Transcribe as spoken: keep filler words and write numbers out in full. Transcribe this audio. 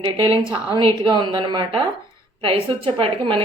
Detailing చాలా నీట్గా ఉందన్నమాట. ప్రైస్ వచ్చేపాటికి మనకి.